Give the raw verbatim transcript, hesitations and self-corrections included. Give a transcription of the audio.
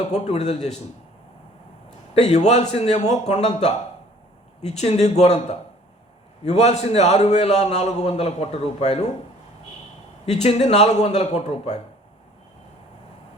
కోట్లు విడుదల చేసింది. అంటే ఇవ్వాల్సిందేమో కొండంత, ఇచ్చింది గోరంత. ఇవ్వాల్సింది ఆరు వేల నాలుగు వందల కోట్ల రూపాయలు, ఇచ్చింది నాలుగు వందల కోట్ల రూపాయలు.